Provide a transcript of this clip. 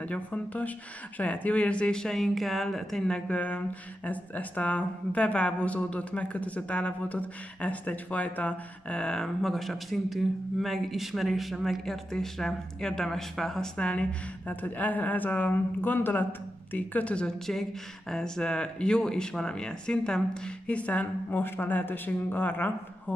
Nagyon fontos. A saját jó érzéseinkkel tényleg ezt a bebábozódott, megkötözött állapotot, ezt egyfajta magasabb szintű megismerésre, megértésre érdemes felhasználni. Tehát, hogy ez a gondolati kötözöttség, ez jó is valamilyen szinten, hiszen most van lehetőségünk arra,